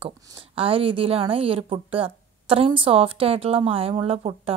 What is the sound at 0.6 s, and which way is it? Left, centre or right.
A woman's voice, right.